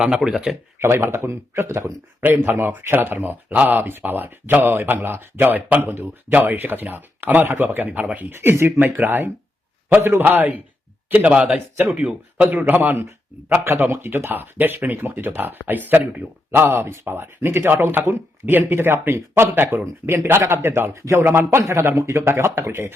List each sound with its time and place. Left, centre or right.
0.0 s speech: centre
0.8 s speech: right
16.5 s speech: right